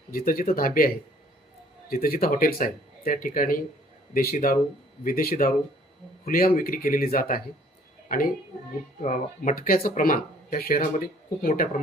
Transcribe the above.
जिथं जिथं धाबे आहेत, जिथं जिथं हॉटेल्स आहेत, त्या ठिकाणी देशी दारू, विदेशी दारू खुलेआम विक्री केलेली जात आहे आणि मटक्याचं प्रमाण या शहरामध्ये खूप मोठ्या प्रमाणात.